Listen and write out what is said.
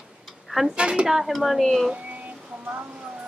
감사합니다, 할머니. 네, 고마워.